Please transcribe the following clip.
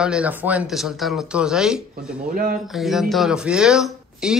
Cable de la fuente, soltarlos todos ahí. Fuente modular. Ahí están todos los fideos. Y